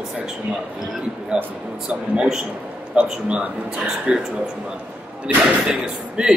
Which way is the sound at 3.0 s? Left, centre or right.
Right.